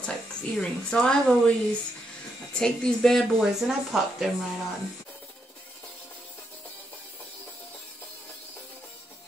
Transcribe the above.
Type of earring. So I've always take these bad boys and I pop them right on.